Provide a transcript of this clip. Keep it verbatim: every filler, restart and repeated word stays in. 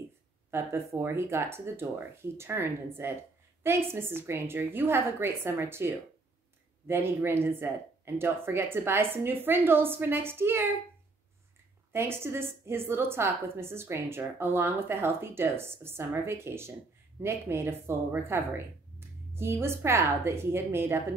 But before he got to the door, he turned and said, "Thanks, Missus Granger. You have a great summer too." Then he grinned and said, "And don't forget to buy some new Frindles for next year." Thanks to this, his little talk with Missus Granger, along with a healthy dose of summer vacation, Nick made a full recovery. He was proud that he had made up a